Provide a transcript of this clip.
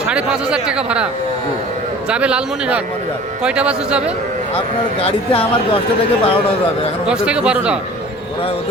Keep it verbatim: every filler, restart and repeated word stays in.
সাড়ে পাঁচ হাজার টাকা ভাড়া যাবে লালমনিরহাট। লালমনিরহাট। কয়টা বাসে যাবে? আপনার গাড়িতে আমার দশটা থেকে বারোটা যাবে এখন। দশ থেকে বারোটা। ওরা।